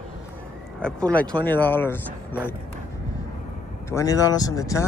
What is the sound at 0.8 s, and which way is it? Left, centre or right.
Speech, centre.